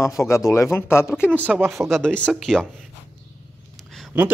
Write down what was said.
Afogador levantado. Para quem não sabe, o afogador é isso aqui, ó. Muita